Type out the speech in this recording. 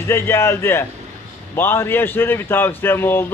Bize geldi. Bahriye şöyle bir tavsiyem oldu.